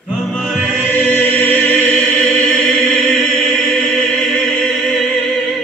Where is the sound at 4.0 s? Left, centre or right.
Centre.